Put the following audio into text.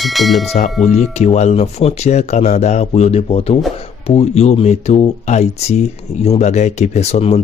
Pwoblèm sa, olye ke w al nan fwontyè Kanada pou yo depòte w, pou yo mete w Ayiti, yon bagay ke pèsòn moun.